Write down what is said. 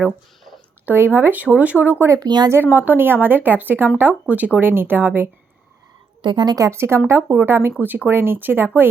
তো এইভাবে সরু সরু করে পেঁয়াজের মতনই আমাদের ক্যাপসিকামটাও কুচি করে নিতে হবে। তো এখানে ক্যাপসিকামটাও পুরোটা আমি কুচি করে নিচ্ছি। দেখো।